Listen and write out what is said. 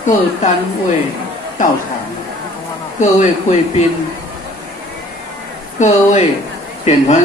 各单位到场，各位贵宾，各位点传。